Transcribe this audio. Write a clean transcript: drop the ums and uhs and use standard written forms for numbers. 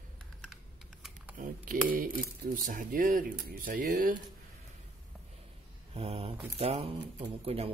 Okey, itu sahaja review saya tentang pemukul nyamuk.